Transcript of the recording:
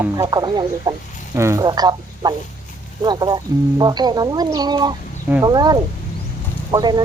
ครับ ก็เงินอยู่กัน เออ เออครับ มันเงินก็เลย บอกเลขน้องเงินแน่ น้องเงิน บอกเลขน้อง